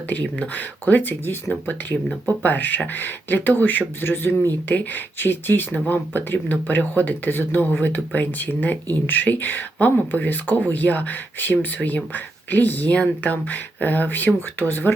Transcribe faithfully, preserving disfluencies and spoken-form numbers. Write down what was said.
Потрібно, коли це дійсно потрібно. По-перше, для того, щоб зрозуміти, чи дійсно вам потрібно переходити з одного виду пенсії на інший, вам обов'язково, я всім своїм клієнтам, всім, хто звертається,